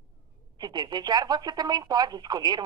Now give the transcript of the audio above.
Se desejar, você também pode escolher.